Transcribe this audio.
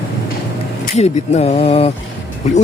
Kinibit na. Huli.